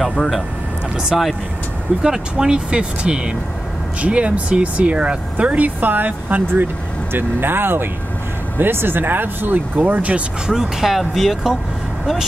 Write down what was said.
Alberta, and beside me, we've got a 2015 GMC Sierra 3500 Denali. This is an absolutely gorgeous crew cab vehicle. Let me